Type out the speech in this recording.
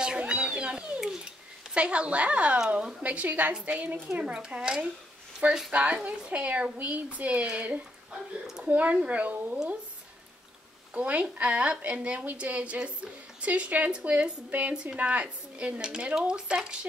You wanna get on? Say hello. Make sure you guys stay in the camera, okay? For Skylar's hair, we did cornrows going up, and then we did just two strand twists, bantu knots in the middle section.